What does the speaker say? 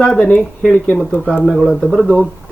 ಸಾಧನೆ, ಹೇಳಿಕೆ ಮತ್ತು ಕಾರಣಗಳು ಅಂತ ಬರೆದು.